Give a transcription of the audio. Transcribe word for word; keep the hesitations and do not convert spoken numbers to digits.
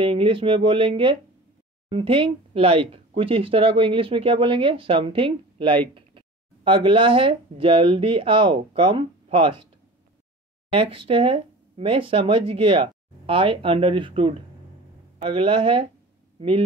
English में बोलेंगे something like. कुछ इस तरह को इंग्लिश में क्या बोलेंगे? Something like. अगला है जल्दी आओ, come fast. Next है मैं समझ गया, I understood. अगला है मिल।